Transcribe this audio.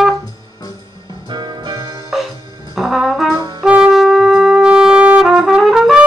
(no speech)